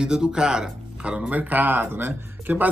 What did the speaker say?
Do cara, o cara no mercado, né? Que é